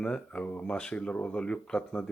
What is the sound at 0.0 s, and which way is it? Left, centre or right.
Speech, left.